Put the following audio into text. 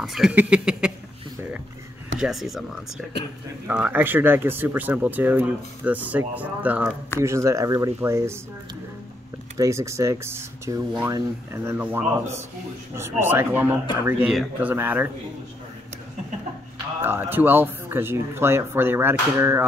Monster. Jesse's a monster. Extra deck is super simple too. The fusions that everybody plays, basic 6, 2, 1, and then the one-ofs. Just recycle them every game. Yeah. Doesn't matter. 2 Elf, because you play it for the Eradicator.